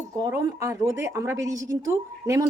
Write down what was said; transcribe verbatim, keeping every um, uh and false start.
গরম আর রোদে আমরা বেরিয়েছি কিন্তু নেমন।